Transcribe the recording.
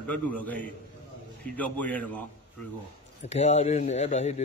ဒီဒူၣ်လီၤခဲအံၤ ထံဒီဘိယဲန့ၣ်မး ခဲအံၤဒ်န့ၣ် အဲၣ်ဒိးဟ့ၣ်ဒုး